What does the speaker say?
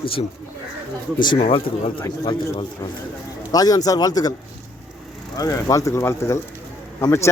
நிச்சயம் நிச்சயமாக. வாழ்த்துக்கள், வாழ்த்துக்கள், வாழ்த்துக்கள், வாழ்த்துக்கள், வாழ்த்துக்கள். ராஜீவன் சார் வாழ்த்துக்கள், வாழ்த்துக்கள், வாழ்த்துக்கள். நம்ம.